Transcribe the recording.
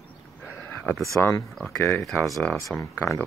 At the sun, okay, it has some kind of